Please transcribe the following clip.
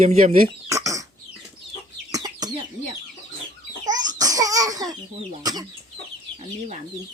เยี่ยมเยี่ยมดิ เยี่ยมเยี่ยม โอ้โหหวาน อันนี้หวานจริง